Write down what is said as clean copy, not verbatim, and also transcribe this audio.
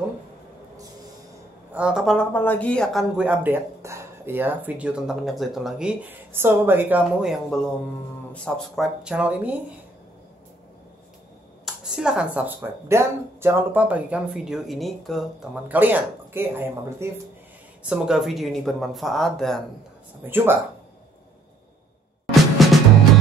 Kapan-kapan lagi akan gue update ya video tentang minyak zaitun lagi. So bagi kamu yang belum subscribe channel ini, silahkan subscribe dan jangan lupa bagikan video ini ke teman kalian. Oke, I am Abdul Latif. Semoga video ini bermanfaat dan sampai jumpa.